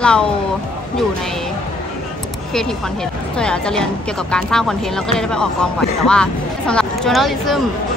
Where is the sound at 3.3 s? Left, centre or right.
Centre.